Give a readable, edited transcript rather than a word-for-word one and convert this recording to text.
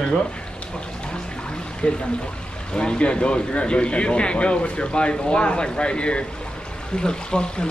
Gonna go? Kids gonna go. Well, you can't go. If you're gonna go, you can't go with your bike. The water's like right here. There's a fuck ton.